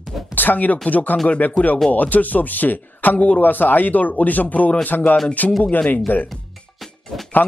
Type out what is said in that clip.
창의력 부족한 걸 메꾸려고 어쩔 수 없이 한국으로 가서 아이돌 오디션 프로그램에 참가하는 중국 연예인들.